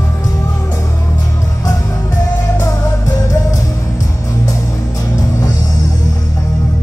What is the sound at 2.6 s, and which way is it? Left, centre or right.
Music, left.